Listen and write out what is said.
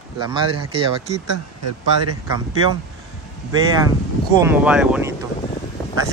La madre es aquella vaquita, el padre es campeón. Vean cómo va de bonito. Así.